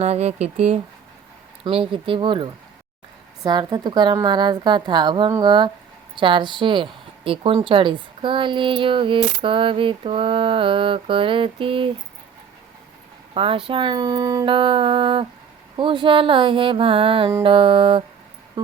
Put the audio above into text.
किती मी किती बोलू. सार्थ तुकाराम महाराज गाथा अभंग 439. कलियुगी कवित्व करती पाषांड, कुशल हे भांड.